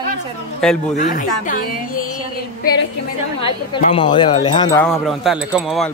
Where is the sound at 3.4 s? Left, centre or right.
Centre.